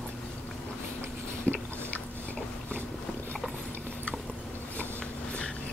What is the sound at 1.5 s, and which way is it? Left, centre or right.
Biting, left.